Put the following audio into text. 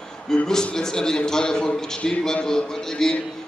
Wir müssen letztendlich im Teilerfolg nicht stehen bleiben, sondern weitergehen.